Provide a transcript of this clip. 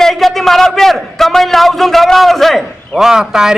નહીં કરતી મારા ઉપર, કમાઈને લાવું છું ને ખવડાવે છે. વાહ તારી.